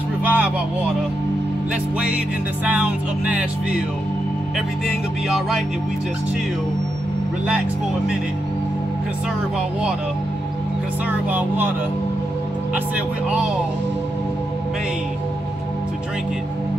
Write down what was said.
Revive our water. Let's wade in the sounds of Nashville. Everything will be all right if we just chill. Relax for a minute. Conserve our water. Conserve our water. I said we're all made to drink it.